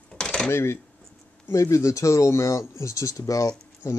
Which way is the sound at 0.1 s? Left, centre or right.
Centre.